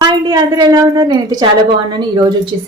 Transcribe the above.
Hi అండి, అందరూ ఎలా ఉన్నారు? నేనైతే చాలా బాగున్నాను. ఈ రోజు వచ్చేసి